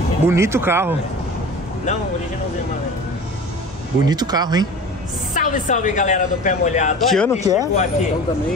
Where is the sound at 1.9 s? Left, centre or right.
Left.